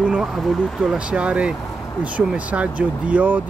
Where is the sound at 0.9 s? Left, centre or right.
Centre.